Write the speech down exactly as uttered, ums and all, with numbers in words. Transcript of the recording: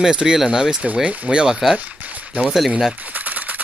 Me destruye la nave este güey. Voy a bajar. La vamos a eliminar.